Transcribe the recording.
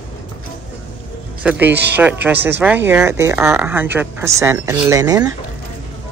So these shirt dresses right here, they are 100% linen.